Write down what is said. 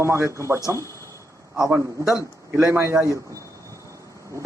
இருக்கும் பட்சம் அவன் உடல் இளமையாய் இருக்கும்.